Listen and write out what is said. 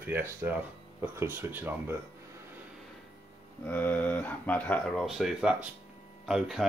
Fiesta. I could switch it on, but Madhatter, I'll see if that's okay.